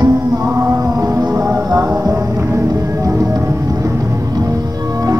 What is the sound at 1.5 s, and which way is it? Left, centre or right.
Music, right.